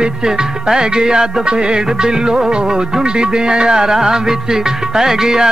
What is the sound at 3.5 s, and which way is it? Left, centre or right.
Music, right.